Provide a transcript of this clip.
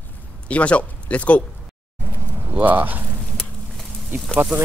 行きましょう。 Let's go。うわ、一発目。